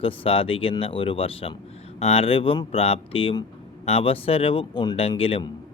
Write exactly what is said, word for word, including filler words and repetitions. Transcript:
സാധിക്കുന്ന ഒരു വർഷം. അറിവും പ്രാപ്തിയും അവസരവും ഉണ്ടെങ്കിലും.